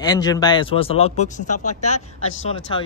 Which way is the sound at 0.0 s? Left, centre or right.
Centre.